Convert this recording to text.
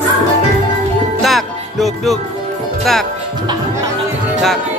Tak, duk, duk, tak, tak.